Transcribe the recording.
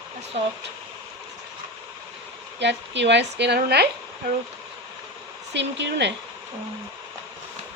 Soft. ইয়াত QR স্কেনাৰো নাই আৰু চিমকিৰো নাই।